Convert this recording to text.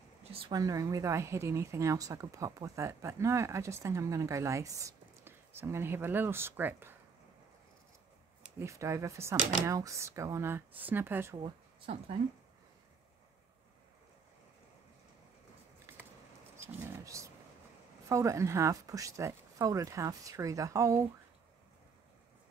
Just wondering whether I had anything else I could pop with it, but no, I just think I'm going to go lace. So I'm going to have a little scrap left over for something else, go on a snippet or something. So I'm going to just fold it in half, push that folded half through the hole.